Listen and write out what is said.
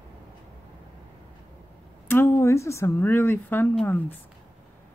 Oh, these are some really fun ones.